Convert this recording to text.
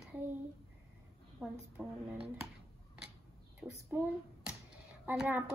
1 spoon and 2 spoon. और मैं आपको।